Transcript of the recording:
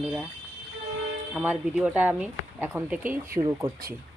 বন্ধুরা, আমার ভিডিওটা আমি এখন থেকেই শুরু করছি।